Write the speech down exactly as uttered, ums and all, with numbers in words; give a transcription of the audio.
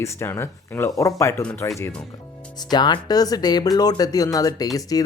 ടേസ്റ്റാണ്. നിങ്ങൾ ഉറപ്പായിട്ടൊന്ന് ട്രൈ ചെയ്ത് നോക്കുക. സ്റ്റാർട്ടേഴ്സ് ടേബിളിലോട്ടെത്തി ഒന്ന് അത് ടേസ്റ്റ് ചെയ്ത്.